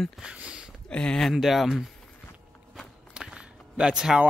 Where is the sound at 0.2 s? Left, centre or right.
Right.